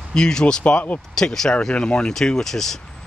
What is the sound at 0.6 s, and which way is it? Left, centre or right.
Speech, left.